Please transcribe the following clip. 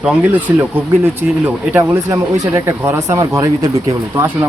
টঙ্গিলু ছিল, খুবগুলো ছিল, এটা বলেছিলাম ওই সাইডে একটা ঘর আছে, আমার ঘরের ভিতরে ঢুকে হলো। তো আসুন।